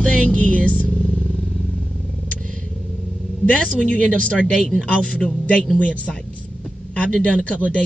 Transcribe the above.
Thing is, that's when you end up start dating off of the dating websites. I've done a couple of dating.